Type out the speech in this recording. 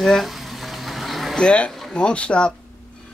Yeah. Yeah, won't stop.